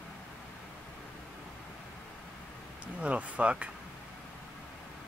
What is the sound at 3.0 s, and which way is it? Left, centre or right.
Speech, right.